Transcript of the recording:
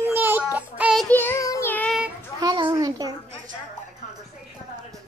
Nick Jr. Hello, Hunter.